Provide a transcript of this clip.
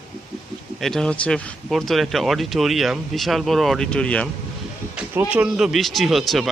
এটা হচ্ছে পোর্তোর একটা অডিটোরিয়াম, বিশাল বড় অডিটোরিয়াম। প্রচণ্ড বৃষ্টি হচ্ছে।